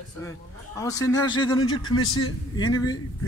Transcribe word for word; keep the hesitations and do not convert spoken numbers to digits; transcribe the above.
Evet. Ama senin her şeyden önce kümesi yeni bir